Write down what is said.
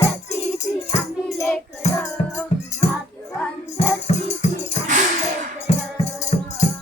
धरतीची आम्ही लेकर, भाग्यवान धरतीची आम्ही लेकर.